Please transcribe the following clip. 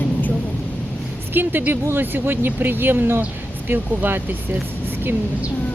Нічого. З ким тобі було сьогодні приємно спілкуватися? З ким?